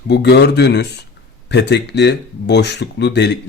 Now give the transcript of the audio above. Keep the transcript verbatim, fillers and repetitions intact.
Bu gördüğünüz petekli, boşluklu, delikli.